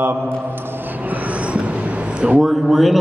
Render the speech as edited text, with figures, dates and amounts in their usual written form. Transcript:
We're in a